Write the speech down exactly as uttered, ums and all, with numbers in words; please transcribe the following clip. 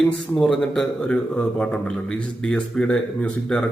എന്ന് പറഞ്ഞിട്ട് ഒരു ഏഹ്, പാട്ടുണ്ടല്ലോ, D D S പിയുടെ മ്യൂസിക് ഡയറക്ടർ.